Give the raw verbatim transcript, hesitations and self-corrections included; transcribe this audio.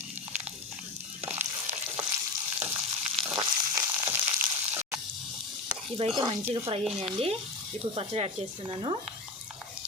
ఇవైతే మంచిగా ఫ్రై అయినాయండి. ఇప్పుడు పచ్చడి యాడ్ చేస్తున్నాను.